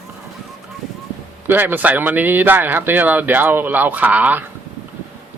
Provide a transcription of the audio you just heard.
เพื่อให้มันใส่ลงมาในนี้ได้นะครับทีนี้เราเดี๋ยวเราเอาขา